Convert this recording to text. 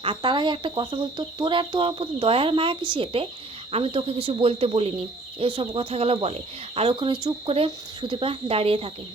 আর তার আগে একটা কথা বলতো, তোর এত প্রতি দয়ার মায়া কিসের রে? আমি তোকে কিছু বলতে বলিনি, এসব কথাগুলো বলে। আর ওখানে চুপ করে সুদীপা দাঁড়িয়ে থাকে।